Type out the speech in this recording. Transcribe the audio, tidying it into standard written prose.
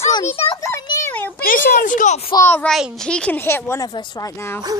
This one's got far range. He can hit one of us right now.